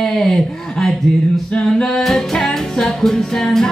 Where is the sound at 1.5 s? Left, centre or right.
Centre.